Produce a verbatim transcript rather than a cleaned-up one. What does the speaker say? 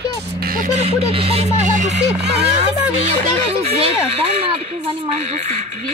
Você não cuida dos animais lá do sítio? Ah, sim, eu tenho um zelo danado com os animais do sítio, viu?